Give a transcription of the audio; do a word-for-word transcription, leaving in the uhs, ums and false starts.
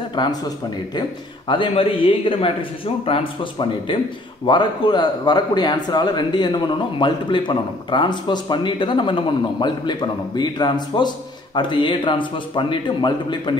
Transpose பண்ணிட்டு அதே மாதிரி ஏங்கிற மேட்ரிக்ஸஸும் டிரான்ஸ்போஸ் பண்ணிட்டு வரக்கூ வரக்கூடிய ஆன்சரால ரெண்டையும் என்ன பண்ணணும், மல்டிப்ளை பண்ணணும். டிரான்ஸ்போஸ் பண்ணிட்டு தான் நம்ம என்ன பண்ணணும், மல்டிப்ளை பண்ணணும். பி டிரான்ஸ்போஸ் அடுத்து ஏ டிரான்ஸ்போஸ் பண்ணிட்டு மல்டிப்ளை பண்ணி.